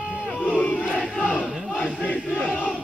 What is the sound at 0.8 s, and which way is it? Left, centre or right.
Crowd, centre.